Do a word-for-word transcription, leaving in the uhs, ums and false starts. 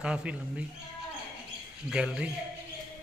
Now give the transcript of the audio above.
काफ़ी लंबी गैलरी।